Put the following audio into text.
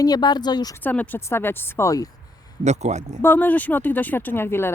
Nie bardzo już chcemy przedstawiać swoich. Dokładnie. Bo my żeśmy o tych doświadczeniach wiele